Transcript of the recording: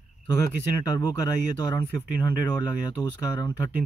तो अगर किसी ने टर्बो कराई है तो अराउंड 1500 और लगेगा, तो उसका अराउंड 13।